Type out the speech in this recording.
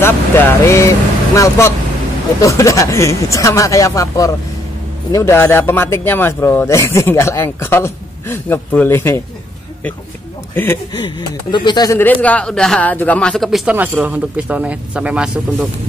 Dari knalpot itu udah sama kayak vapor. Ini udah ada pematiknya Mas Bro, jadi tinggal engkol ngebul ini. Untuk piston sendiri juga udah juga masuk ke piston Mas Bro, untuk pistonnya sampai masuk untuk.